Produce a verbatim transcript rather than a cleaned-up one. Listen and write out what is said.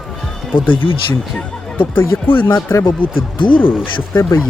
Подають жінки. Тобто, якою на треба бути дурою, що в тебе є.